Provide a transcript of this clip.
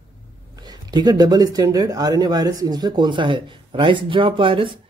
ठीक है, double standard RNA virus इसमें कौन सा है? Rice dwarf virus,